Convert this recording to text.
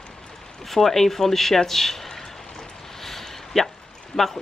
Voor een van de sheds. Ja, maar goed.